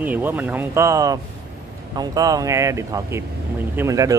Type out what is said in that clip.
Nhiều quá mình không có nghe điện thoại kịp. Khi mình ra đường.